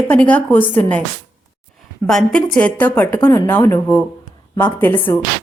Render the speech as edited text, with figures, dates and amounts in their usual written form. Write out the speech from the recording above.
పనిగా కూస్తున్నాయి. బంతిని చేత్తో పట్టుకుని ఉన్నావు నువ్వు, మాకు తెలుసు.